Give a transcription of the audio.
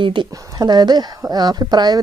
രീതി, അതായത് അഭിപ്രായ.